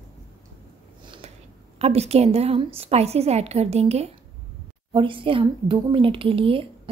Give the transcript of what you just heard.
अब इसके अंदर हम स्पाइसेस ऐड कर देंगे और इसे हम 2 मिनट के लिए।